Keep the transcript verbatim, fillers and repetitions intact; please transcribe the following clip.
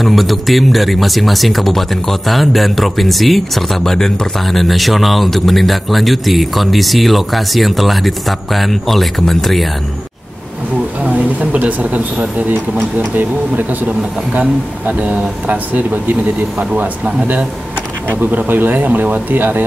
Membentuk tim dari masing-masing kabupaten kota dan provinsi serta Badan Pertanahan Nasional untuk menindaklanjuti kondisi lokasi yang telah ditetapkan oleh kementerian. Bu, ini kan berdasarkan surat dari Kementerian P U, mereka sudah menetapkan ada trase dibagi menjadi empat ruas. Nah, ada beberapa wilayah yang melewati area